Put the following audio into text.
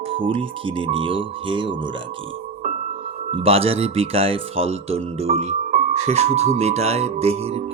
ফুল কিনে নিও হে অনুরাগী। বাজারে বিকায় ফল তণ্ডুল, সে শুধু মেটায় দেহের।